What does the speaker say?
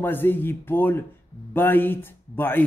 הזה ייפול בית בעיר.